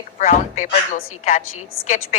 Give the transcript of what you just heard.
Brown paper glossy catchy sketch.